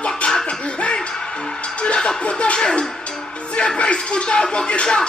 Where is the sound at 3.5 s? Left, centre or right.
Left.